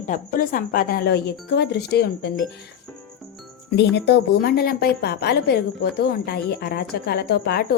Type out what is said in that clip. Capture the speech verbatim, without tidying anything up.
డబ్బులు సంపాదనలో ఎక్కువ దృష్టి ఉంటుంది. దీనితో భూమండలంపై పాపాలు పెరిగిపోతూ ఉంటాయి. అరాచకాలతో పాటు.